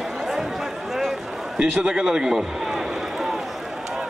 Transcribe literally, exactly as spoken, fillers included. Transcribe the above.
Nechta takalaring bor?